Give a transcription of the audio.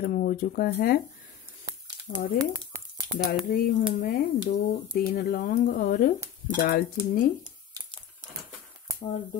गर्म हो चुका है और डाल रही हूँ मैं 2-3 लौंग और दालचीनी और।